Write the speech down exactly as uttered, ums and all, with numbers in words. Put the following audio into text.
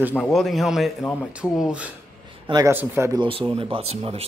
There's my welding helmet and all my tools. And I got some Fabuloso and I bought some other stuff.